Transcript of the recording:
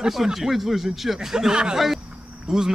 With some Twizzlers and chips. Who's